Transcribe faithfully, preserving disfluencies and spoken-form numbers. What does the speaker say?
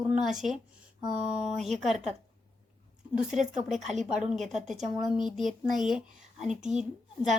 पूर्ण असे हे करतात, दुसरेच कपडे खाली पाडून घेतात, त्याच्यामुळं मी देत नाही आहे आणि ती जा.